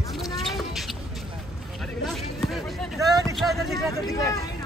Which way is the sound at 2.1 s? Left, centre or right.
Centre.